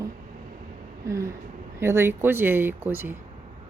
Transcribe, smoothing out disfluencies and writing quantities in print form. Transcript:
얘도 이 꼬지예요, 이 꼬지.